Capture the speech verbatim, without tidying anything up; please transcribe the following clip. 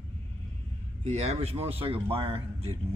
The average motorcycle buyer did